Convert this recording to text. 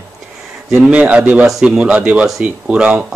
जिनमें आदिवासी, मूल आदिवासी, उरांव,